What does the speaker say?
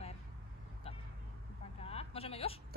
Tak. Uwaga. Możemy już?